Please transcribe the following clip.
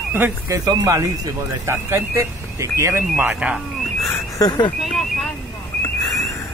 Es que son malísimos, esta gente te quieren matar. Estoy asando.